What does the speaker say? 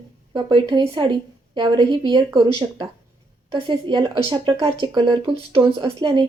किंवा पैठणी साडी यावरही विअर करू शकता. तसेच याला अशा प्रकारचे कलरफुल स्टोन्स असल्याने.